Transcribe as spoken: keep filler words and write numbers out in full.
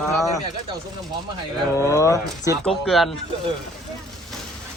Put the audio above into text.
แม่ก็เจ้าส่งน้ำหอมมาให้ โอ้สิทธิ์กบเกลือน